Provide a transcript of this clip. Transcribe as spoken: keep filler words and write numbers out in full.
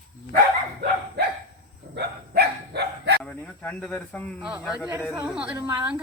அப்ப நீங்க ரெண்டு வருஷம் ஒரு வருஷம் ஒரு மாதம்.